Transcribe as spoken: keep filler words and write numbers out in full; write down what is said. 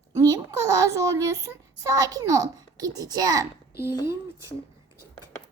Niye bu kadar zorluyorsun? Sakin ol. Gideceğim. İyiliğin için. Git.